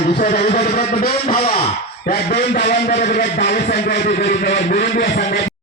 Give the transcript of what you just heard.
दुसऱ्या धावेसाठी प्रयत्न, दोन धावा. या दोन धावांबरोबर धावसंख्या होते गरीब नवाज बुरुंडी या संघात.